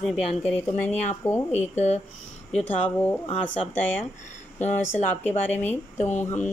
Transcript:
में बयान करें। तो मैंने आपको एक जो था वो हादसा बताया सैलाब के बारे में। तो हम।